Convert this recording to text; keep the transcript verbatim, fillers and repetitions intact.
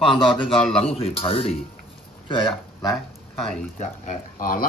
放到这个冷水盆里，这样来看一下，哎，好了。